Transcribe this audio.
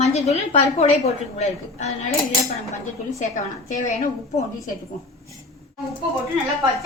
மஞ்சத்தூள் பருப்போடய போட்டுருக்கு போல இருக்குது. அதனால இதில் இப்போ நம்ம மஞ்சத்தூள் சேர்க்க வேணாம். தேவையான உப்பு ஒண்டி சேர்த்துக்குவோம். உப்பு போட்டு நல்லா பச்சை.